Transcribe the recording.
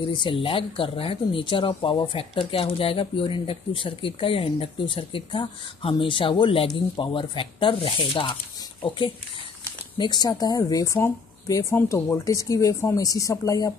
से लैग कर रहा है तो nature of power factor क्या हो जाएगा pure inductive circuit का या इंडक्टिव सर्किट का, हमेशा वो lagging power factor रहेगा। ओके, नेक्स्ट आता है वेवफॉर्म। वेवफॉर्म तो वोल्टेज की waveform AC supply आप।